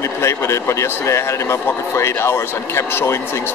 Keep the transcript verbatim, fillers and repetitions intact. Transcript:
Played with it, but yesterday I had it in my pocket for eight hours and kept showing things.